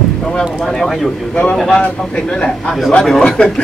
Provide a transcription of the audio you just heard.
ต้องว่า แสดงว่าอยู่ ว่าต้องเซ็นด้วยแหละอ่ะแต่ว่าเดี๋ยว